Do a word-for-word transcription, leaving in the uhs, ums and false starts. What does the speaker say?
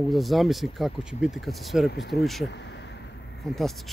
Mogu da zamislim kako će biti kad se sve rekonstruiše. Fantastično.